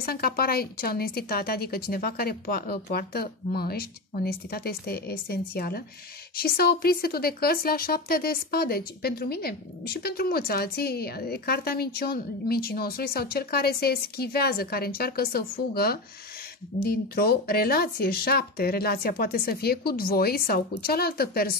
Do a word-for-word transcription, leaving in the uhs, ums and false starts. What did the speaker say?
Că apare aici onestitate, adică cineva care poartă măști, onestitatea este esențială, și s-a oprit setul de cărți la șapte de spade. Pentru mine și pentru mulți alții, e cartea mincinosului sau cel care se eschivează, care încearcă să fugă dintr-o relație. Șapte, relația poate să fie cu voi sau cu cealaltă persoană.